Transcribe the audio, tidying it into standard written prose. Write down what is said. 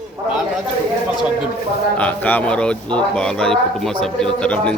బాలరాజు కుటుంబ సభ్యులు. కామరాజు బాలరాజు కుటుంబ సభ్యుల తరఫు నుంచి.